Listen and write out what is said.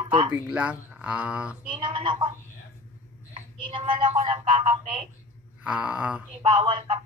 Tubig lang. Ah, Hindi naman ako nagkakape. Ah. Kasi bawal kape.